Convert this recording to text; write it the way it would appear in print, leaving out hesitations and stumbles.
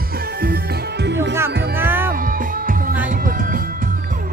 วิวงาม วิวงาม ทุ่งนาอยู่พุ้น